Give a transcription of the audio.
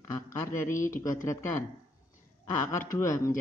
Akar dari dikuadratkan. A akar 2 menjadi